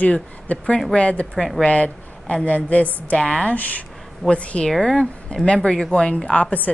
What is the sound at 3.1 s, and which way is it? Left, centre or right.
Speech, left.